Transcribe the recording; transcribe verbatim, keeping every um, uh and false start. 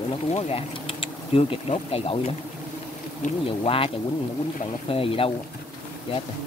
Nó túa ra, chưa kịp đốt cây gội nữa. Quýnh giờ qua trời quýnh, nó quýnh cái bằng nó phê gì đâu. Chết rồi.